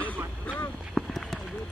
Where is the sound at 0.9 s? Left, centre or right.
Centre.